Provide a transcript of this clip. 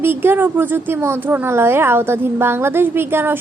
বিজ্ঞান ও প্রযুক্তি মন্ত্রণালয়ের আওতাধীন বাংলাদেশ বিজ্ঞান ও